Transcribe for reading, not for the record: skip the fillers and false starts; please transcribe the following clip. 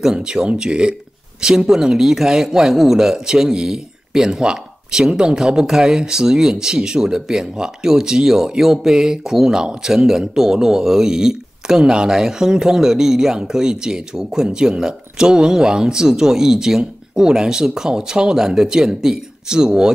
更穷绝。心不能离开外物的迁移变化，行动逃不开时运气数的变化，就只有忧悲苦恼、沉沦堕落而已。更哪来亨通的力量可以解除困境呢？周文王制作易经，固然是靠超然的见地、自我。